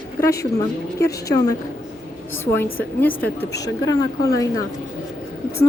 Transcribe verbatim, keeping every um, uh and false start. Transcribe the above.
Gra siódma, pierścionek, słońce, niestety przegrana kolejna.